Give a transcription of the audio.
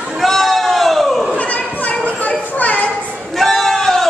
No! Can I play with my friends? No!